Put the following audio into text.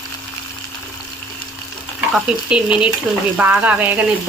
ఒక 15 మినిట్స్ ఇవి బాగా వేగనిద్దాం.